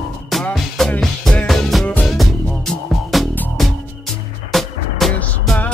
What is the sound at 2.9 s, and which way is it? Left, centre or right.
Music, centre.